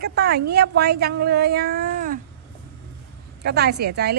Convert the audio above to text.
กระต่ายเงียบไวจังเลยอ่ะ กระต่ายเสียใจ